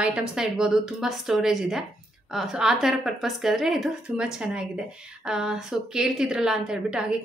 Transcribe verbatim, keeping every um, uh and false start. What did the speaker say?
ಐಟಮ್ಸ್ನ ಇಡ್ಬೋದು, ತುಂಬ ಸ್ಟೋರೇಜ್ ಇದೆ. ಸೊ ಆ ಥರ ಪರ್ಪಸ್ಗಾದರೆ ಇದು ತುಂಬ ಚೆನ್ನಾಗಿದೆ. ಸೊ ಕೇಳ್ತಿದ್ರಲ್ಲ ಅಂತ ಹೇಳ್ಬಿಟ್ಟು ಹಾಗೆ.